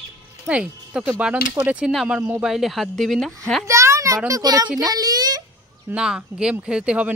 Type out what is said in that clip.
এই তোকে বারণ করেছি না আমার মোবাইলে হাত দিবি না? হ্যাঁ, বারণ করেছি না? না, গেম খেলতে হবে।